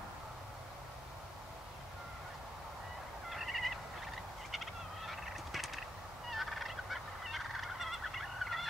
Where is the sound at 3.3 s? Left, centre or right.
Centre.